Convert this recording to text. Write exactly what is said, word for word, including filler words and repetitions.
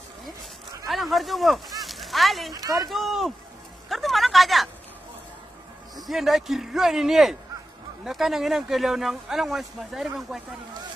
Alang Khartoum. Ali. Khartoum. Khartoum mana kaja? Dia ndai kirro ni ni. Nakana nginang ke lew nang alang was masari bang kuatari.